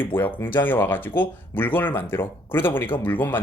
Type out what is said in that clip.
뭐야? 공장에 와가지고 물건을 만들어. 그러다 보니까 물건